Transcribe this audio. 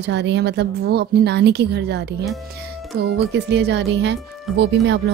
जा रही हैं, मतलब वो अपनी नानी के घर जा रही हैं। तो वो किस लिए जा रही हैं वो भी मैं आप लोगों।